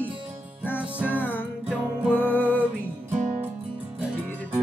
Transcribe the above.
Now, son, don't worry. I hear the